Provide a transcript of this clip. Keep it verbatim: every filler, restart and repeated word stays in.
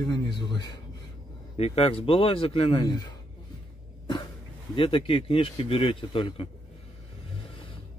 Заклинание сбылось. И как, сбылось заклинание? Нет. Где такие книжки берете только?